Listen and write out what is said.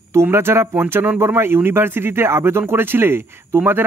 তোমরা যারা পঞ্চানন বর্মা ইউনিভার্সিটিতে আবেদন করেছিলে, তোমাদের